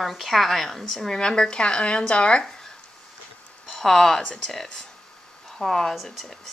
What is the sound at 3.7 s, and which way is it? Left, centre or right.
Speech, centre.